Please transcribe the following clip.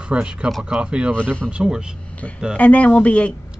Fresh cup of coffee of a different source. But, And then we'll be